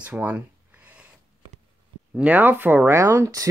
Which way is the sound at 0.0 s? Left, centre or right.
Centre.